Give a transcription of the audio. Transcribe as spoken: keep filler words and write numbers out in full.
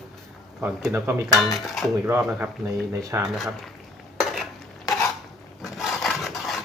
ก่อนกินแล้วก็มีการปรุงอีกรอบนะครับ ในในชามนะครับ